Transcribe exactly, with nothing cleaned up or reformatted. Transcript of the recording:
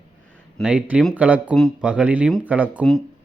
நைட்லேயும் கலக்கும், பகலிலையும் கலக்கும்.